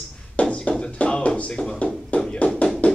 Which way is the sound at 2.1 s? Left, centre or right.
Left.